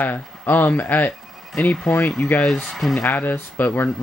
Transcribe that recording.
At any point you guys can add us, but we're